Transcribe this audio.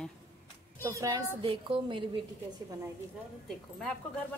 तो फ्रेंड्स देखो मेरी बेटी कैसे बनाएगी घर। देखो मैं आपको घर।